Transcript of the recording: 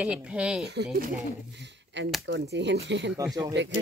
ເຮັດເພດເດ້ນະ. ອັນຄົນຊິເຫັນ ຕອນຊ່ວງເຮັດເພ